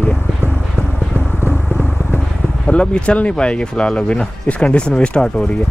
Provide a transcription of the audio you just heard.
है, मतलब ये चल नहीं पाएगी फ़िलहाल अभी ना, इस कंडीशन में स्टार्ट हो रही है।